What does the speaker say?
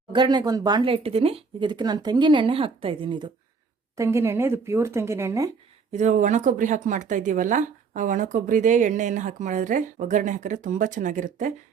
ಒಗ್ಗರಣೆಗೆ ಒಂದು ಬಾಣಲೆ ಇಟ್ಟಿದ್ದೀನಿ. ಈಗ ಇದಕ್ಕೆ ನಾನು ತೆಂಗಿನ ಎಣ್ಣೆ ಹಾಕ್ತಾಯಿದ್ದೀನಿ. ಇದು ತೆಂಗಿನ ಎಣ್ಣೆ, ಇದು ಪ್ಯೂರ್ ತೆಂಗಿನ ಎಣ್ಣೆ. ಇದು ಒಣ ಕೊಬ್ಬರಿ ಹಾಕಿ ಮಾಡ್ತಾ ಇದ್ದೀವಲ್ಲ, ಆ ಒಣ ಕೊಬ್ಬರಿದೇ ಎಣ್ಣೆಯನ್ನು ಹಾಕಿ ಮಾಡಿದ್ರೆ, ಒಗ್ಗರಣೆ ಹಾಕಿದ್ರೆ ತುಂಬ ಚೆನ್ನಾಗಿರುತ್ತೆ.